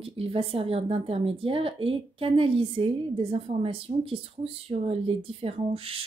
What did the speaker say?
Il va servir d'intermédiaire et canaliser des informations qui se trouvent sur les différents